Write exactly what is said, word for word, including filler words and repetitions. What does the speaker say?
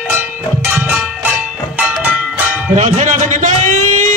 Radhe Radhe Nitai.